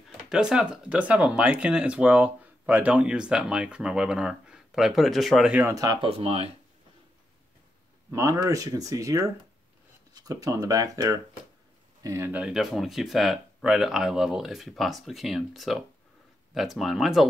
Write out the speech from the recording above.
Does have a mic in it as well, but I don't use that mic for my webinar. But I put it just right here on top of my monitor, as you can see here. Just clipped on the back there. And you definitely want to keep that right at eye level if you possibly can. So that's mine. Mine's a